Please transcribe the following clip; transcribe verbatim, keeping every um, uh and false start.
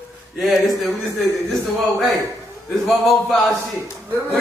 Yeah, this the this the this the one. Hey, this one more five shit.